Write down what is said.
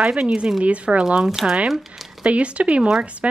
I've been using these for a long time. They used to be more expensive.